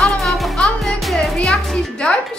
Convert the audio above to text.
Allemaal voor alle leuke reacties, duimpjes.